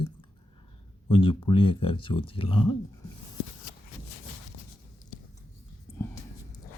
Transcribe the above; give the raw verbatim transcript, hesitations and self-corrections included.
கொஞ்சம் புளியை கரைச்சி ஊற்றிக்கலாம்.